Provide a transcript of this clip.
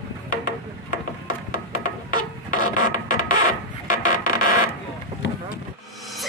(no speech)